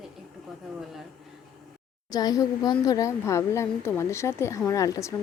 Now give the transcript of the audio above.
একটু কথা বলার। যাই হোক বন্ধুরা, ভাবলাম তোমাদের সাথে আমার আলট্রাসাউন্ড।